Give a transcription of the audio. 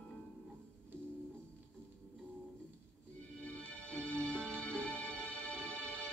(no speech)